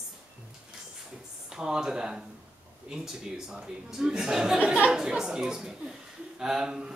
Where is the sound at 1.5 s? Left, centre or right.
Centre.